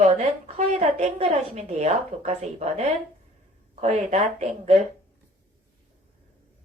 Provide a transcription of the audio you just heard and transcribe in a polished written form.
2번은 커에다 땡글 하시면 돼요. 교과서 2번은 커에다 땡글.